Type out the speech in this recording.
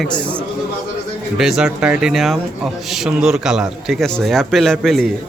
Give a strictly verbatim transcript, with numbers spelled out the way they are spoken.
Dessert titanium, সুন্দর colour, ঠিক আছে, অ্যাপেল অ্যাপেলই।